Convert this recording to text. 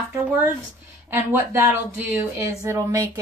Afterwards, and what that'll do is it'll make